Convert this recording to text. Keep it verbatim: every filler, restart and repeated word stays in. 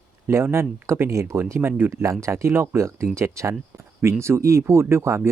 แล้วนั่นก็เป็นเหตุผลที่มันหยุดหลังจากที่ลอกเปลือกถึงเจ็ดชั้น หวินซูอี้พูดด้วยความเย้ย